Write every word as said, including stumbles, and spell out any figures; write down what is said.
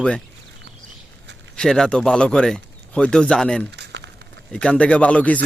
হবে সেটা তো ভালো করে হয়তো জানেন। এখান থেকে ভালো কিছু।